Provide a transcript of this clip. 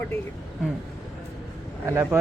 Vote ചെയ്യും. അല്ല, ഇപ്പോൾ.